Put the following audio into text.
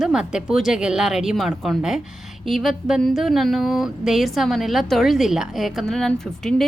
ಮತ್ತು ಪೂಜೆಗೆಲ್ಲ ರೆಡಿ ಮಾಡಿಕೊಂಡೆ. ಇವತ್ತು ಬಂದು ನಾನು ದೇವ್ರ ಸಾಮಾನೆಲ್ಲ ತೊಳೆದಿಲ್ಲ, ಯಾಕಂದರೆ ನಾನು 15 ಡೇಸ್.